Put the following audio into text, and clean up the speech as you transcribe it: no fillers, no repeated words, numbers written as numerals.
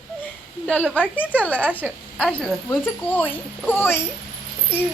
চলো পাখি, চলো, আসো আসো। বলছে কই কই কি।